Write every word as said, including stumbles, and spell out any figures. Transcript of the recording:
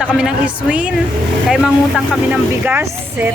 Kami ng Iswin, kay mangutang kami ng bigas.